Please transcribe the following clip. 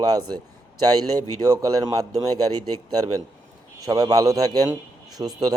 আছে, চাইলে ভিডিও কলের মাধ্যমে গাড়ি দেখতে পারবেন। সবাই ভালো থাকেন, সুস্থ।